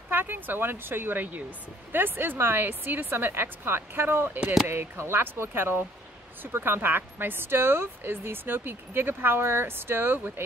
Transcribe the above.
Backpacking, so I wanted to show you what I use. This is my Sea to Summit X-Pot kettle. It is a collapsible kettle, super compact. My stove is the Snow Peak GigaPower stove with a